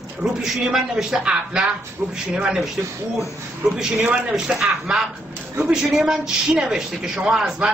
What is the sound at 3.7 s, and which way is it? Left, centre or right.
Speech, centre.